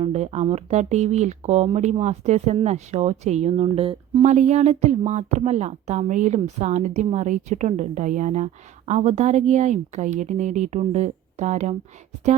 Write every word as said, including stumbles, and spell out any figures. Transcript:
അമൃത ടിവിയിൽ comedy masters എന്ന show ചെയ്യുന്നുണ്ട്. മലയാളത്തിൽ മാത്രമല്ല, തമിഴിലും സാന്നിധ്യം അറിയിച്ചിട്ടുണ്ട് ഡയാന. അവതാരകയായും കയ്യടി നേടിയിട്ടുണ്ട് താരം. സ്റ്റാർ.